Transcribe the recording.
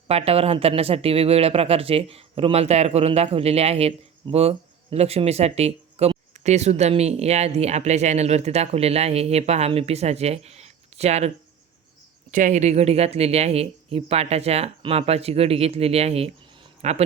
पाटावर अंथरण्यासाठी वेगवेगळ्या प्रकारचे रुमाल तयार करून दाखवलेले आहेत व लक्ष्मीसाठी ते सुद्धा मी याआधी आपल्या चॅनलवरती दाखवलेलं आहे. हे पहा, मी पिसाचे 4 चाहेरी घडी घातलेली आहे. ही पाटाच्या मापाची घडी घेतलेली आहे. आपण.